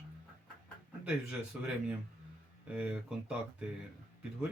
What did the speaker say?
Ну, десь вже з временем контакти підгоріли.